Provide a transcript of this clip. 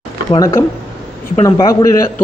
வணக்கம். இப்போ நம்ம பார்க்கக்கூடிய